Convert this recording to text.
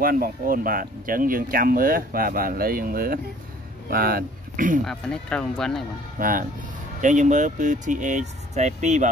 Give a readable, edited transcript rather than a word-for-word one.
បងប្អូនបាទអញ្ចឹងយើងចាំមើលបាទបាទឥឡូវយើងមើលបាទ បាទប៉ុណ្ណេះត្រូវរង្វាន់ហើយបាទ បាទអញ្ចឹងយើងមើលគឺ TA 42បាទ។